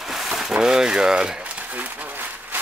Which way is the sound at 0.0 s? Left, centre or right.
Centre.